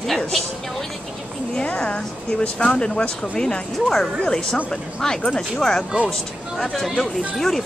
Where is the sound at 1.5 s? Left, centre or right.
Left.